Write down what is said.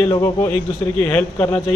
लोगों को एक दूसरे की हेल्प करना चाहिए।